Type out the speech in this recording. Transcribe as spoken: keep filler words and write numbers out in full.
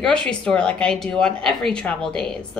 Grocery store like I do on every travel days.